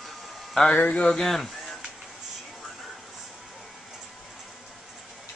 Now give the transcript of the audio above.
Alright, here we go again.